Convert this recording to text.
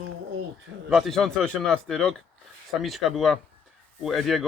2018 rok. Samiczka była u Ediego.